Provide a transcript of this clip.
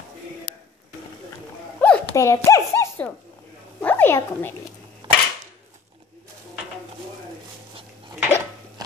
Uy, ¿pero qué es eso? Me voy a comerlo.